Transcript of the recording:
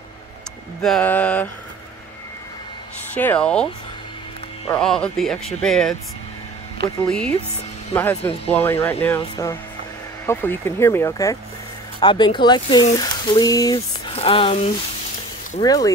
The shelf, or all of the extra beds with leaves. My husband's blowing right now, so hopefully you can hear me okay. I've been collecting leaves really.